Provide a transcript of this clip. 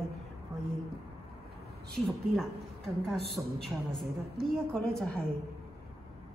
可以舒服啲啦，更加順暢啊寫得。呢一個咧就係。